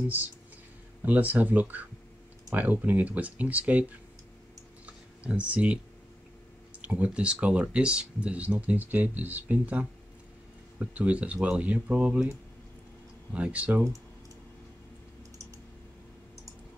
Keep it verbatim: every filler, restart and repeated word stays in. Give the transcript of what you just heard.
And let's have a look by opening it with Inkscape and see what this color is. This is not Inkscape, this is Pinta. But do it as well here probably, like so.